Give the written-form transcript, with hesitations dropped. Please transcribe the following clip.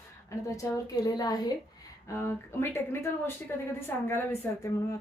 आणि त्याच्यावर केलेलं आहे. मी टेक्निकल गोष्टी कधी कधी सांगायला विसरते म्हणून.